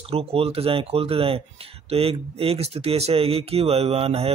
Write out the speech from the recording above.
Screw खोलते जाएं खोलते जाएं, तो एक स्थिति ऐसी आएगी कि वायुयान है।